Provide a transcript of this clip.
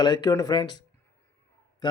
Like ఇవ్వండి friends.